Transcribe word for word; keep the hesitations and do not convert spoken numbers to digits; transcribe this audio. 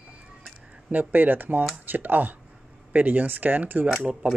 នៅពេលដែលថ្មជិតអស់ពេលដែលយើង scan គឺវាអត់លោតពណ៌។